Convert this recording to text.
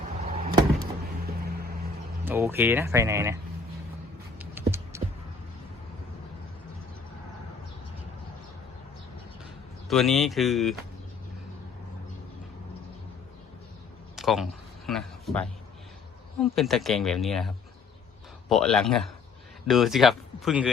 โอเคนะไฟในนะ ตัวนี้คือ กล่องนะไฟ มันเป็นตะแกรงแบบนี้นะครับ เบาะหลังอะ ดูสิครับเพิ่งเคย